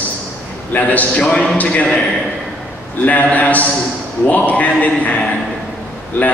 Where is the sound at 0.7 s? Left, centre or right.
Left.